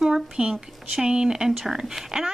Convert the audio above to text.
More pink, chain, and turn. And I